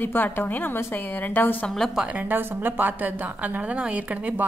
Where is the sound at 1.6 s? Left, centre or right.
Centre.